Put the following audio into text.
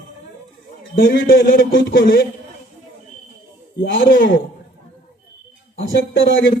ದಯವಿಟ್ಟು ಎಲ್ಲರೂ ಕೂತ್ಕೊಳ್ಳಿ. ಯಾರು ಅಶಕ್ತರಾಗಿರ್ತಾರೆ.